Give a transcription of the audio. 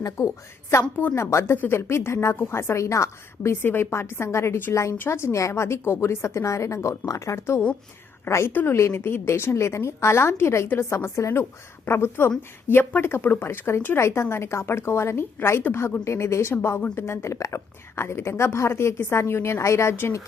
సంపూర్ణ మద్దతు తెలిపి ధర్నాకు హాజరైన బీసీవై పార్టీ సంగారెడ్డి జిల్లా ఇన్ఛార్జ్ న్యాయవాది కోవూరి సత్యనారాయణ గౌడ్ మాట్లాడుతూ, రైతులు లేనిది దేశం లేదని, అలాంటి రైతుల సమస్యలను ప్రభుత్వం ఎప్పటికప్పుడు పరిష్కరించి రైతాంగాన్ని కాపాడుకోవాలని, రైతు బాగుంటేనే దేశం బాగుంటుందని తెలిపారు. అదేవిధంగా భారతీయ కిసాన్ యూనియన్ ఐరాజ్యానికి.